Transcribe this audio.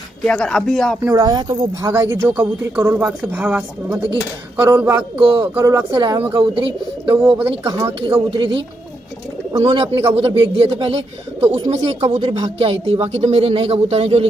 कि अगर अभी आपने उड़ाया तो वो भाग आएगी। जो कबूतरी करोल बाग से भाग, मतलब कि करोल बाग से लाया हूँ मैं कबूतरी, तो वो पता नहीं कहाँ की कबूतरी थी, उन्होंने अपने कबूतर बेच दिए थे पहले, तो उसमें से एक कबूतरी भाग के आई थी। बाकी तो मेरे नए कबूतर हैं जो।